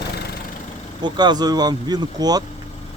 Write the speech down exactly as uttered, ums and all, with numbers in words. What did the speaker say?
Показую вам VIN-код.